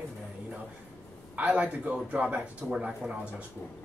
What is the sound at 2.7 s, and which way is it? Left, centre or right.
Speech, centre.